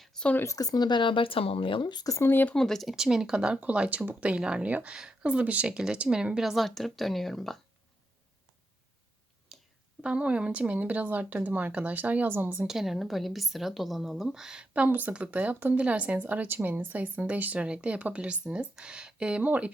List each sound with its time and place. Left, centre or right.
0.0 s a sound: centre
0.4 s speech: left
2.2 s speech: left
2.6 s speech: centre
2.9 s speech: centre
3.6 s speech: right
4.3 s speech: centre
9.5 s a sound: centre
10.0 s speech: centre; by 12.6 s right
12.6 s speech: centre
14.6 s speech: right
19.4 s speech: right